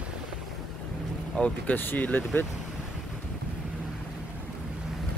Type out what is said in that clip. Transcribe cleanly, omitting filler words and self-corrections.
I hope you can see a little bit.